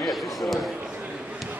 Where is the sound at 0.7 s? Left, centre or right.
Centre.